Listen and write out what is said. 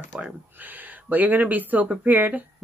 Form. But you're going to be so prepared.